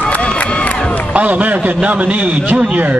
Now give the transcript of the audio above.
All-American nominee, junior